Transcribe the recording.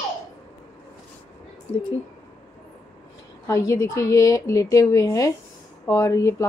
देखिए, हाँ ये देखिए, ये लेटे हुए हैं और ये।